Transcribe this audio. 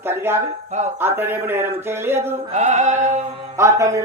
తల్లి కాదు, అతడేమి నేరం చేయలేదు. అతన్ని.